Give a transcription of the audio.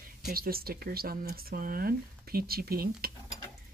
Here's the stickers on this one. Peachy pink.